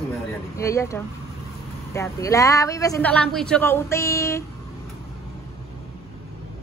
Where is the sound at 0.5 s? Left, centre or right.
Centre.